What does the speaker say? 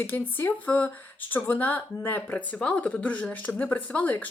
Кінців, щоб вона не працювала, тобто дружина, щоб не працювала, якщо